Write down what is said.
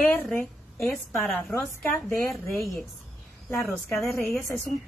R es para rosca de reyes. La rosca de reyes es un